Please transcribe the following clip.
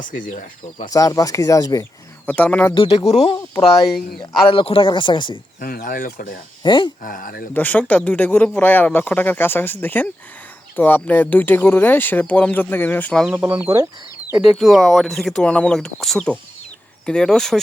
5 KG আসবো। 4-5 KG আসবে। তার মানে দুইটা গরু প্রায় 2.5 লক্ষ টাকার কাছাকাছি। 2.5 লক্ষ টাকা। হ্যাঁ। হ্যাঁ, 2.5 লক্ষ। দর্শক, তার দুইটা গরু প্রায় 2.5 লক্ষ টাকার কাছাকাছি। দেখেন তো আপনি দুইটা গরুরে সে পরম যত্নে লালন পালন করে, এটা একটু ওইটা থেকে তুলনামূলক একটু ছোটো, কিন্তু এটাও।